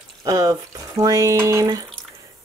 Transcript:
Of plain